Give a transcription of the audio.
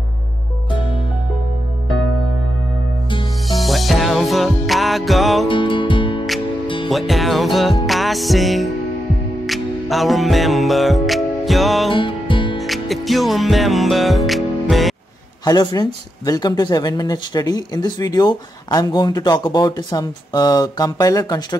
Wherever I go, wherever I see, I remember you, if you remember me. Hello friends, welcome to 7 Minute Study. In this video, I am going to talk about some compiler construction.